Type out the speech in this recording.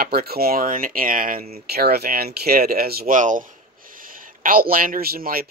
Capricorn and Caravan Kid as well. Outlanders, in my